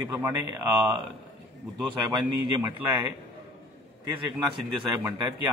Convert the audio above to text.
प्रमाणे उद्धव साहेबांनी जे म्हटलं आहे तेच एकनाथ शिंदे साहेब म्हणतायत की.